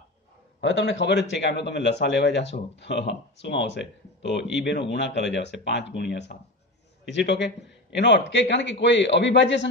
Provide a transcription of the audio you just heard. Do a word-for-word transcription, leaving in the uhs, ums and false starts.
હવે તમને ખબર જ છે કે આનો તમે લસા લેવા જશો તો શું આવશે? તો ઈ બેનો ગુણાકાર જ આવશે, પાંચ ગુણ્યા સાત. Is it okay? એનો અર્થ કે કારણ કે કોઈ અવિભાજ્ય.